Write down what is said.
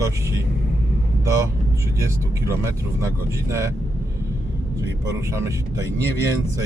Prędkości do 30 km na godzinę, czyli poruszamy się tutaj nie więcej.